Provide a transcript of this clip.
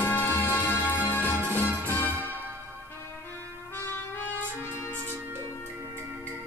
(no speech)